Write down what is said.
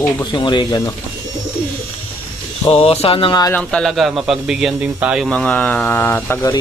Ubos yung oregano. So sana nga lang talaga mapagbigyan din tayo mga taga.